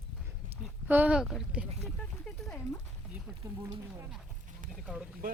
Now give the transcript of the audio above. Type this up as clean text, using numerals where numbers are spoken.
हो, करते. तिथंच आहे मग. हे पटकन बोलून घेऊ.